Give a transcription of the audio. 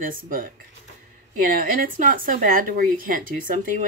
This book, you know, and it's not so bad to where you can't do something